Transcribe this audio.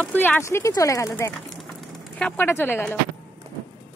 তুই আসলি কি চলে গেল, দেখ সব কটা চলে গেল।